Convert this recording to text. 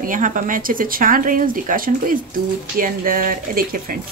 यहाँ पर मैं अच्छे से छान रही हूँ उस डिकॉक्शन को इस दूध के अंदर। ये देखिए फ्रेंड्स।